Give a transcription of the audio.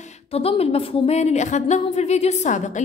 تضم المفهومين اللي أخذناهم في الفيديو السابق.